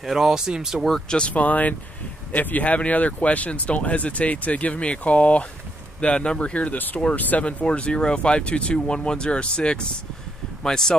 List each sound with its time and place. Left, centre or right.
0.0 s speech: centre
1.0 s speech: centre
1.3 s speech: left
7.6 s speech: left